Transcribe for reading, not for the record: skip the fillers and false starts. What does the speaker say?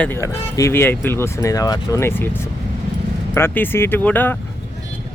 అది కదా వివిఐపీలు కూర్చునేది, అట్లా ఉన్నాయి సీట్స్. ప్రతి సీటు కూడా.